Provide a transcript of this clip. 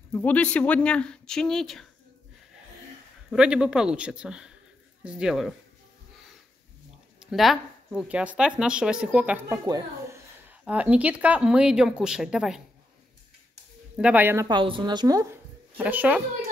Буду сегодня чинить. Вроде бы получится. Сделаю. Да, Луки, оставь нашего Сихока в покое. Никитка, мы идем кушать. Давай. Давай, я на паузу нажму. Хорошо?